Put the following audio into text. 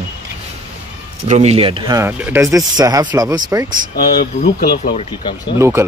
Bromeliad. Huh. Does this have flower spikes? Blue color flower it will come, sir. Blue color.